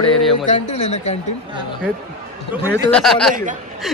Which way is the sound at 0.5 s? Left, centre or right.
Left.